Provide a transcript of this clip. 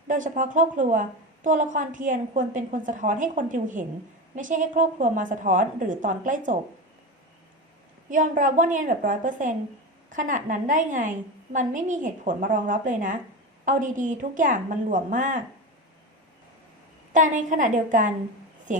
โดยเฉพาะครอบครัว ตัวละครเทียนควรเป็นคนสะท้อนให้คนดูเห็น ไม่ใช่ให้ครอบครัวมาสะท้อนหรือตอนใกล้จบ ยอมรับว่าเนียนแบบ100%ขนาดนั้นได้ไง มันไม่มีเหตุผลมารองรับเลยนะ เอาดีๆ ทุกอย่างมันหลวมมาก แต่ในขณะเดียวกัน เสียง